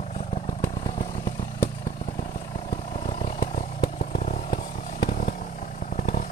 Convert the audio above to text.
(no speech)